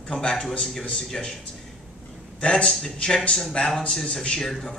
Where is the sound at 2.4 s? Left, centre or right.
Centre.